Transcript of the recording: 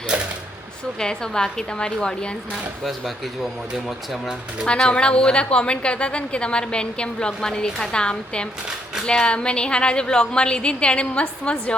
શું કહેશો બાકી તમારી ઓડિયન્સના? બસ બાકી જુઓ, મોજે મોજ છે હમણાં. અને હમણાં બહુ બધા કોમેન્ટ કરતા હતા ને કે તમારા બેન કેમ બ્લોગમાં નહીં દેખાતા, આમ તેમ. એટલે અમે નેહાના જે બ્લોગમાં લીધી ને તેણે મસ્ત મસ્ત.